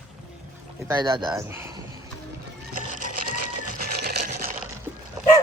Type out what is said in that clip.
Hindi tayo dadaan.